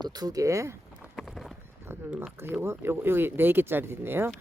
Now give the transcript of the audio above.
또 두 개. 하늘마카 요거 여기 네 개짜리 있네요.